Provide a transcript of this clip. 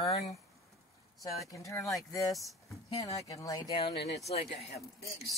So it can turn like this, and I can lay down, and it's like I have big